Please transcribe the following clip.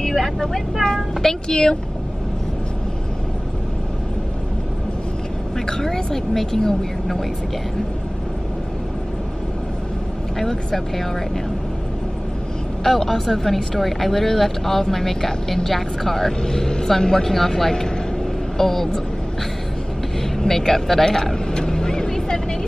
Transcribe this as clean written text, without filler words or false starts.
You at the window. Thank you. My car is like making a weird noise again. I look so pale right now. Oh, also funny story. I literally left all of my makeup in Jack's car. So I'm working off like old makeup that I have.